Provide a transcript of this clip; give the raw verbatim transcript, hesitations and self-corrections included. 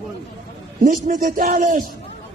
Nicht militärisch.